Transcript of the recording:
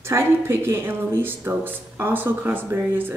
Tidye Pickett and Louise Stokes also crossed barriers.